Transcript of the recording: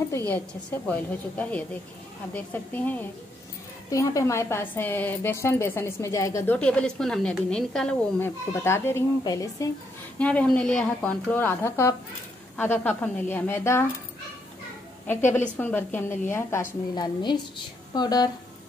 तो ये अच्छे से बॉईल हो चुका है, ये देखिए आप देख सकते हैं। तो यहाँ पे हमारे पास है बेसन। बेसन इसमें जाएगा 2 टेबल स्पून, हमने अभी नहीं निकाला, वो मैं आपको बता दे रही हूँ पहले से। यहाँ पे हमने लिया है कॉर्नफ्लोर आधा कप, आधा कप हमने लिया मैदा, 1 टेबल स्पून भर के हमने लिया है काश्मीरी लाल मिर्च पाउडर।